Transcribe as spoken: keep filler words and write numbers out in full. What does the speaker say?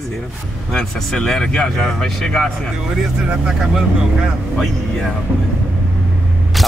Mano, você acelera aqui, ó, já vai chegar assim, ó. A teoria você já tá acabando com o meu carro. Olha, rapaz.